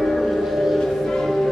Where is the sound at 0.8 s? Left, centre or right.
Centre.